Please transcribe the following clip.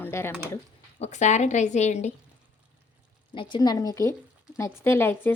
ఉండారా మీరు? ఒకసారి ట్రై చేయండి. నచ్చిందండి మీకు? నచ్చితే లైక్ చేసి.